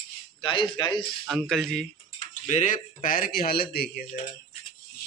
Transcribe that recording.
Guys guys, uncle जी, मेरे पैर की हालत देखिए जरा।